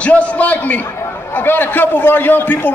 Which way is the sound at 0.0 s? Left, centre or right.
Left.